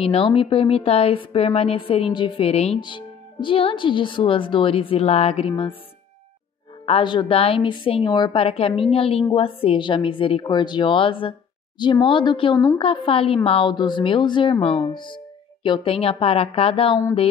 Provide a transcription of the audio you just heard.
E não me permitais permanecer indiferente diante de suas dores e lágrimas. Ajudai-me, Senhor, para que a minha língua seja misericordiosa, de modo que eu nunca fale mal dos meus irmãos, que eu tenha para cada um deles.